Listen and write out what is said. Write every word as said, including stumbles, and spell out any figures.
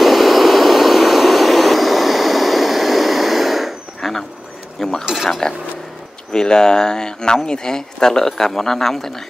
Khá nóng, nhưng mà không sao cả. Vì là nóng như thế, ta lỡ cầm vào nó nóng thế này.